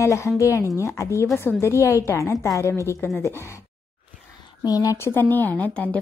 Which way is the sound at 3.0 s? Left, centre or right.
Left.